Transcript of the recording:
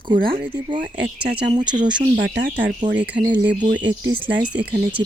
গুঁড়া করে দিব, 1 চা চামচ রসুন বাটা, তারপর এখানে লেবুর একটি স্লাইস এখানে।